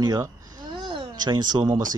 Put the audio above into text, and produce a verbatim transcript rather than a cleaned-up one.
Çayın soğumaması.